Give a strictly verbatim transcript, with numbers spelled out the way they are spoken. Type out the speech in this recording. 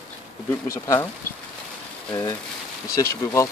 The book was a pound. Uh, my sister will be well.